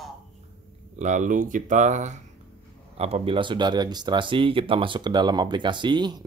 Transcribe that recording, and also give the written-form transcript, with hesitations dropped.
Lalu kita apabila sudah registrasi, kita masuk ke dalam aplikasi.